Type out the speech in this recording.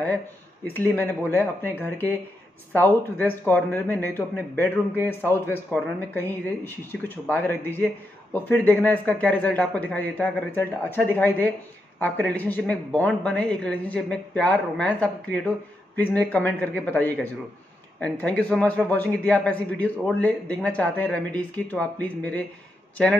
है, इसलिए मैंने बोला है अपने घर के south west corner में, नहीं तो अपने बेडरूम के south west corner में कहीं इसे शीशी को छुपा के रख दीजिए और फिर देखना है इसका क्या रिजल्ट आपको दिखाई देता है। अगर रिजल्ट अच्छा दिखाई दे, आपके रिलेशनशिप में एक बॉन्ड बने, एक रिलेशनशिप में एक प्यार रोमांस आपको क्रिएट हो, प्लीज़ मुझे कमेंट करके बताइएगा जरूर। And thank you so much for watching. यदि आप ऐसी वीडियोस और देखना चाहते हैं रेमेडीज़ की, तो आप प्लीज़ मेरे चैनल।